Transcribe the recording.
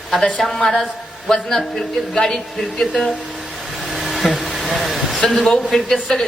आता श्याम महाराज वजनात फिरतेत, गाडीत फिरतेत, संजूभाऊ फिरतेत सगळे.